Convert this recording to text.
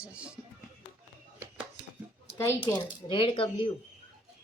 કઈ pen, red કે blue?